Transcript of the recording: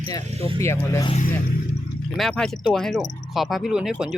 เนี่ยตัวเปียกหมดเลยเนี่ย เดี๋ยวแม่เอาผ้าเช็ดตัวให้ลูก ขอพระพิรุณให้ฝนหยุด